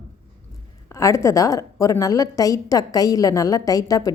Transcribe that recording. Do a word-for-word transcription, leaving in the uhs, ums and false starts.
அடுத்ததாக ஒரு நல்ல டைட்டாக கையில் நல்லா டைட்டாக.